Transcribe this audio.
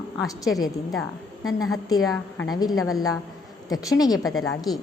ಆಶ್ಚರ್ಯದಿಂದ, ನನ್ನ ಹತ್ತಿರ ಹಣವಿಲ್ಲವಲ್ಲ, ದಕ್ಷಿಣೆಗೆ ಬದಲಾಗಿ.